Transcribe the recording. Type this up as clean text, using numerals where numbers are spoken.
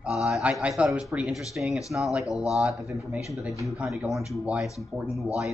I thought it was pretty interesting. It's not like a lot of information, but they do kind of go into why it's important, why